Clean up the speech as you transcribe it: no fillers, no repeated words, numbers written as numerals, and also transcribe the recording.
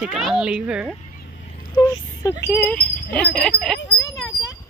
I can't leave her. It's okay.